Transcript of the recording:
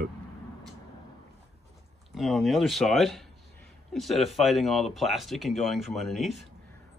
Now on the other side, instead of fighting all the plastic and going from underneath,